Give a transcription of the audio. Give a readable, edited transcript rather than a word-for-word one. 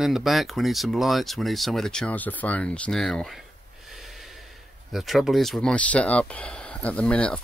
In the back, we need some lights, we need somewhere to charge the phones. Now, the trouble is with my setup at the minute, I've